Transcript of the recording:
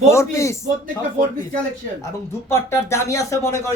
4 piece, প্রত্যেকটা 4 piece collection. এবং দুপাট্টার দামই আছে মনে করেন।